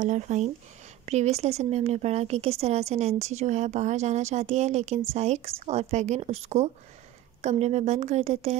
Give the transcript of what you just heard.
All are fine. Previous lesson में हमने पढ़ा कि किस तरह से नैन्सी जो है बाहर जाना चाहती है, लेकिन साइक्स और फैगिन उसको कमरे में बंद कर देते हैं।